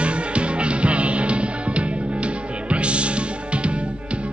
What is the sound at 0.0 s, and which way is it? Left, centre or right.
Music, right.